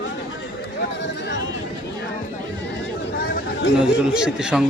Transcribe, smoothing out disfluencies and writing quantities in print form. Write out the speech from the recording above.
নজরুল স্মৃতি সংঘ।